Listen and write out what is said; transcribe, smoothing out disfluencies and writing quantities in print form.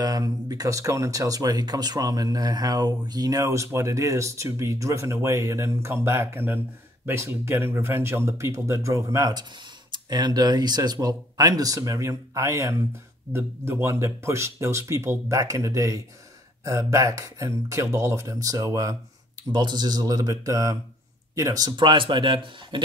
because Conan tells where he comes from and how he knows what it is to be driven away and then come back and then basically getting revenge on the people that drove him out. And he says, well, I'm the Cimmerian. I am the one that pushed those people back in the day back and killed all of them. So Balthus is a little bit, surprised by that. And